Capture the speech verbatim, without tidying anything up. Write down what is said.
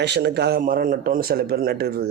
ஃபேஷனுக்காக மரம் நட்டோன்னு சில பேர் நட்டுட்டு.